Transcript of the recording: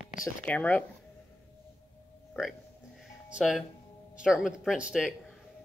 Set the camera up. Great. So, starting with the Printstick.